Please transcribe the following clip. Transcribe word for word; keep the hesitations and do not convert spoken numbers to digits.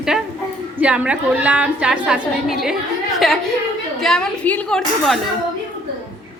এটা যে আমরা করলাম চার শাশুড়ি মিলে, কেমন ফিল করছো বলো?